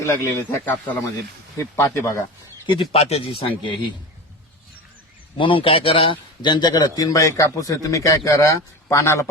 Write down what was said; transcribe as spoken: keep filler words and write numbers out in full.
लागलेले त्या कापसाला. म्हणजे हे पाते बघा, किती पात्याची संख्या आहे ही. म्हणून काय करा, ज्यांच्याकडे तीन बाय कापूस आहे, तुम्ही काय करा, पानाला.